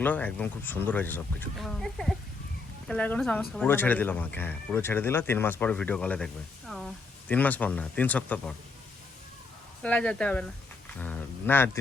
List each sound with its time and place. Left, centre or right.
0.0 s speech: centre
9.8 s speech: centre